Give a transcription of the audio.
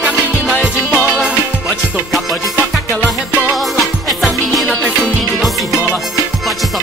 A menina é de bola. Pode tocar que ela rebola. Essa menina tem swing, não se enrola. Pode tocar.